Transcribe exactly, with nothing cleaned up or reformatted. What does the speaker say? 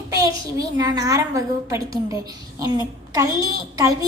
பெயர் சிவி. நான் ஆறாம் வகுப்பு படிக்கின்றேன். என் கல்வி கல்வி.